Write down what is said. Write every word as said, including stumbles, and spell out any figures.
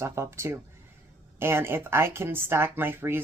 Stuff up too. And if I can stock my freezer.